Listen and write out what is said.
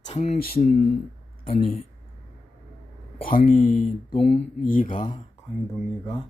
창신 아니 광희동 2가.